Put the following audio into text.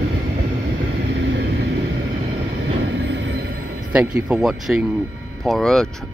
Thank you for watching Poirot.